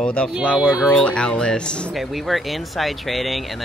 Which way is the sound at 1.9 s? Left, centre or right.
Centre.